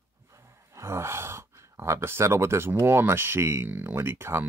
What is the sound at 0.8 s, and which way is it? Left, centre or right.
Speech, right.